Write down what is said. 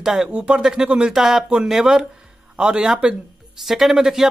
है। ऊपर देखने को मिलता है आपको नेवर, और यहाँ पे सेकंड में देखिए।